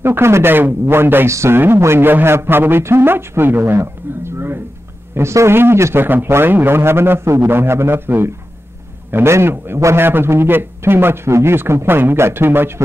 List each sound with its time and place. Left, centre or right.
0.0 s a man's voice: right